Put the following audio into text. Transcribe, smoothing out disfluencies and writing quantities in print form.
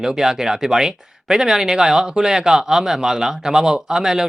လုပ်ပြခဲ့တာဖြစ်ပါတယ်။ပရိသတ်များအနေနဲ့ကရောအခုလက်ရကအာမတ်မှားသလားဒါမှမဟုတ်အာမတ်လုပ်